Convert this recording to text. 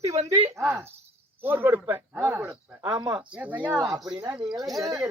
வந்து மோர் கொடுப்பேன். மோர் கொடுப்பேன். ஆமா. அப்படின்னா நீங்க.